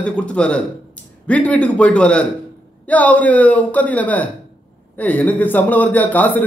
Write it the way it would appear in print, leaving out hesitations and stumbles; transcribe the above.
கொடுத்துட்டு வர்றாரு, வீட்டு வீட்டுக்கு போயிட்டு வர்றாரு. ஏன் அவரு உட்காந்துக்கலாமே, ஏய் எனக்கு சம்பளம் வருதியா, காசு.